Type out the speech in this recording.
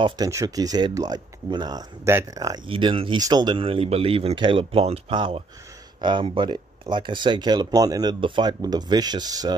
And shook his head like, you know, that he still didn't really believe in Caleb Plant's power. But like I say, Caleb Plant ended the fight with a vicious